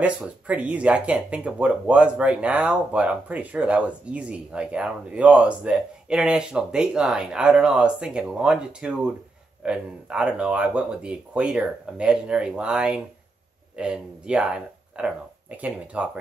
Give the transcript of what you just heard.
This was pretty easy. I can't think of what it was right now, but I'm pretty sure that was easy. Like, I don't know, it was the international date line. I don't know. I was thinking longitude, and I don't know. I went with the equator, imaginary line, and yeah, I don't know. I can't even talk right.